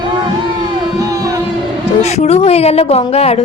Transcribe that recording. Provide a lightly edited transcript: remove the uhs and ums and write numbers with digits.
তো শুরু হয়ে গেল গঙ্গা।